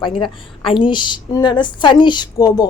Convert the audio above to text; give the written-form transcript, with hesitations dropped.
ഭയങ്കര അനീഷ് എന്നാണ് സനീഷ് കോപം.